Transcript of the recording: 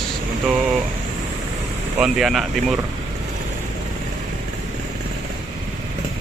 Untuk Pontianak Timur.